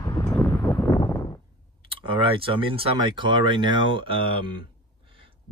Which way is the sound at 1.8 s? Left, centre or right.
Right.